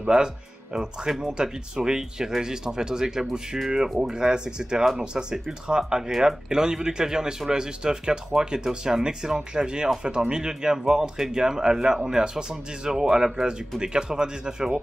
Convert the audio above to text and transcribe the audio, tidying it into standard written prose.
Base. Très bon tapis de souris qui résiste en fait aux éclaboussures, aux graisses, etc. Donc ça c'est ultra agréable. Et là au niveau du clavier, on est sur le Asus TUF K3 qui était aussi un excellent clavier en fait en milieu de gamme, voire entrée de gamme. Là on est à 70 € à la place du coup des 99 €.